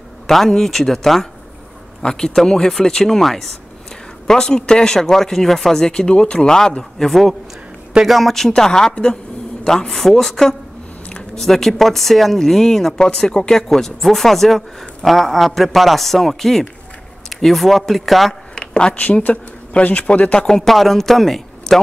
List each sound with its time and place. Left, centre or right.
0.3 s speech: centre
4.3 s speech: centre
11.1 s a sound: centre
11.4 s speech: centre
18.5 s a sound: centre
18.9 s speech: left
20.3 s speech: centre